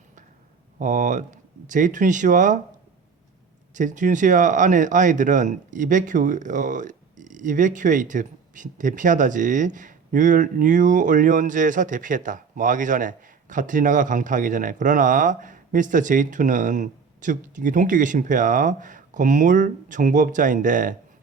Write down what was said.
제이툰 씨와 아이들은 evacuate 대피하다지. 뉴올리언즈에서 대피했다. 뭐 하기 전에? 카트리나가 강타하기 전에. 그러나 미스터 제이툰은, 즉 이게 동격의 쉼표야. 건물 정부업자인데.